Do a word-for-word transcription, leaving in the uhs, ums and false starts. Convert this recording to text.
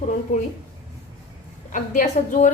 पुरणपोळी अगदी असं जोर.